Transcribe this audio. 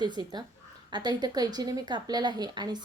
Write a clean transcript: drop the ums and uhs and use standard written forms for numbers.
येतं. आता इथं कैचीने मी कापलेलं आहे आणि.